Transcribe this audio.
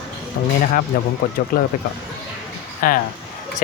ตรงนี้นะครับ เดี๋ยวผมกดยกเลิกไปก่อน